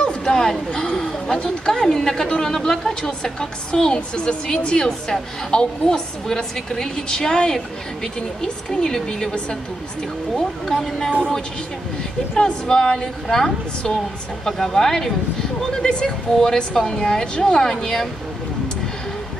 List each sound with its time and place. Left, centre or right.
0.0 s a sound: left
0.9 s a woman's voice: centre
10.3 s speech: centre
12.4 s a woman's voice: centre
13.3 s speech: centre
15.7 s speech: left